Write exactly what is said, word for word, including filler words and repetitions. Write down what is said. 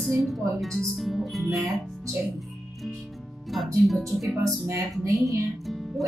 Colleges को math चाहिए। अब जिन बच्चों के पास मैथ नहीं है, वो।